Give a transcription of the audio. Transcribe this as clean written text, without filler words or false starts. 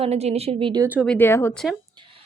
ধরনের জিনিসের ভিডিও ছবি দেওয়া হচ্ছে।